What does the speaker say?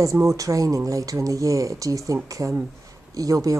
There's more training later in the year. Do you think you'll be